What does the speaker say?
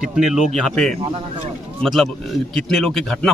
कितने लोग यहाँ पे, मतलब कितने लोग की घटना।